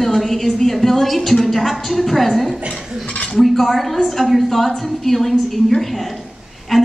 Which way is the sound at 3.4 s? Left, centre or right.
Centre.